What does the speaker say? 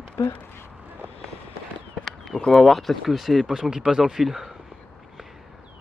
Donc on va voir, peut-être que c'est les poissons qui passent dans le fil.